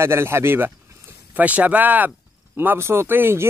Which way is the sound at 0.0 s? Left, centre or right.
Right.